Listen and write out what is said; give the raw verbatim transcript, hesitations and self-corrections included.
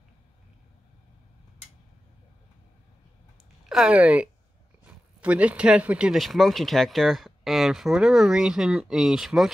Alright, for this test we did the smoke detector, and for whatever reason the smoke